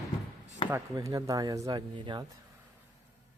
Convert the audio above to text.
Ось так виглядає задній ряд.